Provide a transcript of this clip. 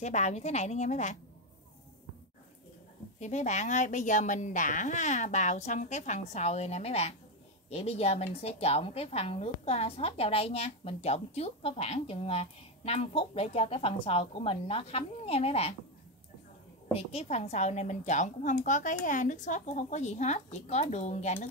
Sẽ bào như thế này đi nha mấy bạn. Thì mấy bạn ơi, bây giờ mình đã bào xong cái phần sòi rồi nè mấy bạn. Vậy bây giờ mình sẽ trộn cái phần nước sốt vào đây nha. Mình trộn trước có khoảng chừng 5 phút để cho cái phần sòi của mình nó thấm nha mấy bạn. Thì cái phần sòi này mình trộn cũng không có cái nước sốt, cũng không có gì hết, chỉ có đường và nước.